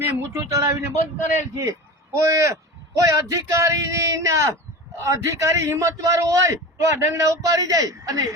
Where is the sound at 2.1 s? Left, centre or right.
Right.